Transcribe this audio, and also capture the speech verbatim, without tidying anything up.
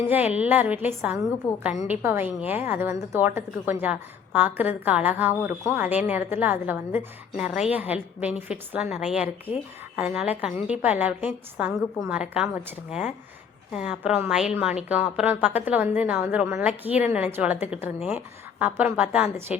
முடிஞ்சால் எல்லார் வீட்லேயும் சங்குப்பூ கண்டிப்பாக வைங்க. அது வந்து தோட்டத்துக்கு கொஞ்சம் பார்க்குறதுக்கு அழகாகவும் இருக்கும். அதே நேரத்தில் அதில் வந்து நிறைய ஹெல்த் பெனிஃபிட்ஸ்லாம் நிறைய இருக்குது. அதனால் கண்டிப்பாக எல்லா வீட்லேயும் சங்குப்பூ மறக்காமல் வச்சுருங்க. அப்புறம் மயில் மாணிக்கம். அப்புறம் பக்கத்தில் வந்து நான் வந்து ரொம்ப நாளாக கீரைன்னு நினச்சி வளர்த்துக்கிட்டு இருந்தேன். அப்புறம் பார்த்தா அந்த செடி.